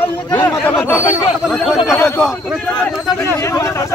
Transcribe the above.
ಏನ್ ಮಾತಾಡ್ಬೇಕು?